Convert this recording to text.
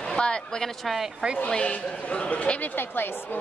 But we're going to try, hopefully, even if they place, we'll